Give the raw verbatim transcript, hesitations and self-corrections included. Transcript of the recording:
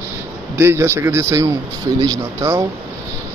Desde já te agradeço aí um Feliz Natal.